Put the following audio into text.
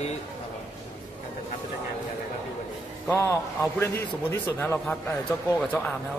การจัดทัพเป็นยังไงอะไรบ้างพี่วันนี้ ก็เอาผู้เล่นที่สมบูรณ์ที่สุดนะเราพักเจ้าโก้กับเจ้าอาร์มนะ。